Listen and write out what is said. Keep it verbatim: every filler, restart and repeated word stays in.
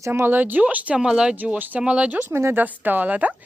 Ця молодёжь, ця молодёжь, ця молодёжь мене достала, да?